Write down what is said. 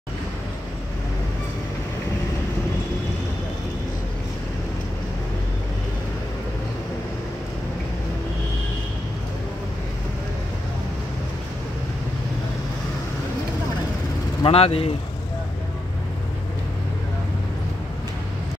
बना दी।